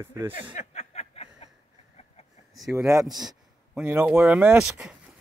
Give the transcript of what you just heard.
For this. See what happens when you don't wear a mask?